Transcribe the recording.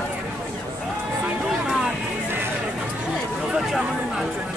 Ma noi magri lo facciamo in un altro.